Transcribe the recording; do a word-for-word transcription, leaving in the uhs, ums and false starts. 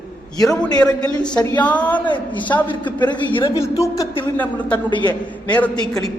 இரவு நேரங்களில் சரியான இஷாவிற்கு பிறகு இரவில் தூக்கத்தில் நம் தன்னுடைய நேரத்தை கழிப்பது.